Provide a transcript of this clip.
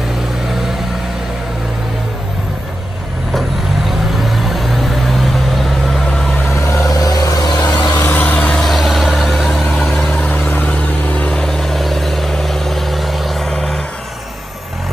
(no speech)